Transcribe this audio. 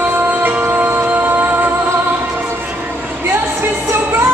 Yes, Mr.